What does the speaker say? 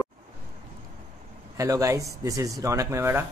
Hello guys, this is Ronak Mewada.